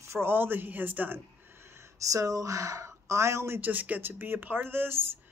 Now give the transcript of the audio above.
For all that he has done. So I only just get to be a part of this.